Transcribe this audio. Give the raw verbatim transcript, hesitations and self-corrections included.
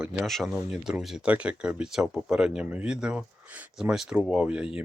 Дня, шановні друзі, так як і обіцяв в попередньому відео, змайстрував я їм.